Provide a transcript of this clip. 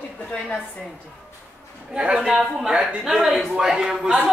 Gwe tolina ssente. Yaddidde emiguwa gy'embuzi.